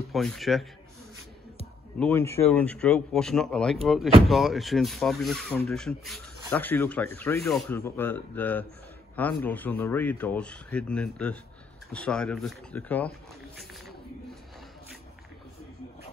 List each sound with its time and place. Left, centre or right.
0.1 s speech: centre
2.0 s speech: centre